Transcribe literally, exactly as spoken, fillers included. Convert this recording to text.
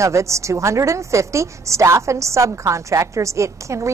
Of its two hundred fifty staff and subcontractors it can.